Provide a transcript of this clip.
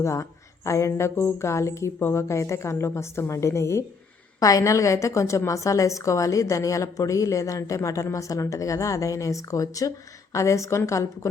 ఆ ఎండకు గాలికి పొగకైతే కళ్ళు మస్తు మండినాయి. ఫైనల్గా అయితే కొంచెం మసాలా వేసుకోవాలి. ధనియాల పొడి లేదంటే మటన్ మసాలా ఉంటుంది కదా, అదైనా వేసుకోవచ్చు. అది వేసుకొని కలుపుకున్న.